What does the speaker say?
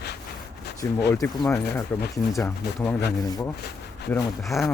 지금 뭐 얼티뿐만 아니라 아까 뭐 긴장, 뭐 도망 다니는 거 이런 것도 다양한.